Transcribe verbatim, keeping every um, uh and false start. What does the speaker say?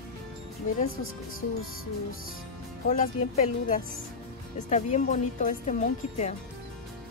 Miren sus, sus, sus colas bien peludas. Está bien bonito este monkey tail.